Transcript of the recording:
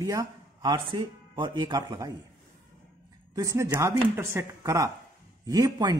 लिया आर से और एक आर्क लगाई, तो इसने जहां भी इंटरसेक्ट करा ये पॉइंट।